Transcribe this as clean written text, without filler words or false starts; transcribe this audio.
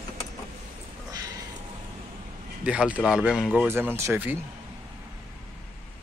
دي حالة العربية من جوه زي ما أنتم شايفين.